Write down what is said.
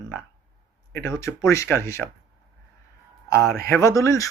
না। এটা হচ্ছে পরিষ্কার হিসাব। আর হেবা দলিল।